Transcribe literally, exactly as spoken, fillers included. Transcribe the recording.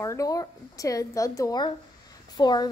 Door to the door for.